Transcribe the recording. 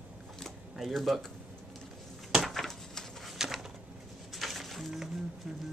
My yearbook.